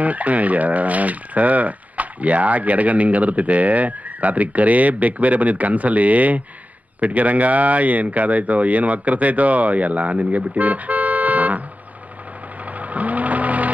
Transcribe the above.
ಯಾಕೆ ಎಡಗಣ್ಣು ಹಿಂಗ್ ಅದರ್ತೈತೆ? ರಾತ್ರಿ ಕರೇ ಬೆಕ್ ಬೇರೆ ಬಂದಿದ್ ಕನ್ಸಲ್ಲಿ. ಪೆಟ್ಗೆ ರಂಗ, ಏನ್ ಕಾದಾಯ್ತೋ ಏನ್ ವಕ್ರತೈತೋ ಎಲ್ಲ ನಿನ್ಗೆ ಬಿಟ್ಟಿದ್ದೀನಿ.